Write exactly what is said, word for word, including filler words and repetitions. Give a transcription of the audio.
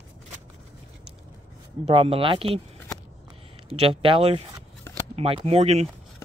Rob Malarkey, Jeff Ballard, Mike Morgan.